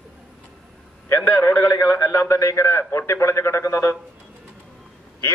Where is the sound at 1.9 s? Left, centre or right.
Left.